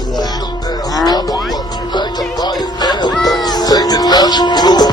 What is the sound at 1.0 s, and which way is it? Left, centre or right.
Music, left.